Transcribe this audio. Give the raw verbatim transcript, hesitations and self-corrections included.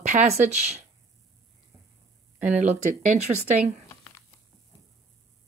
Passage, and it looked interesting.